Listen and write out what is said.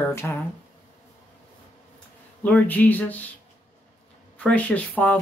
Time. Lord Jesus, precious Father,